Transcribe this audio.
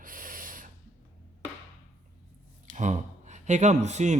해가 무수히.